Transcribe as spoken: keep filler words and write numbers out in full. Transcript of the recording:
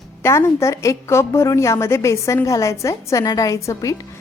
त्यानंतर एक कप भरून यामध्ये बेसन घालायचं आहे, चणा डाळीचं पीठ.